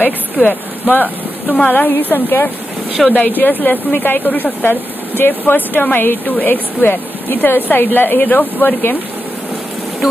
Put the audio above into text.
X square. मग तुम्हाला ही संख्या शोधायची असल्यास तुम्ही काय करू शकता? जे फर्स्ट टर्म आहे to x square, इथं साईडला हे रफ वर्क आहे.